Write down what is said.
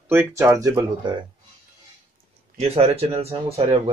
तो एक चार्जेबल होता है। ये सारे चैनल्स हैं वो सारे।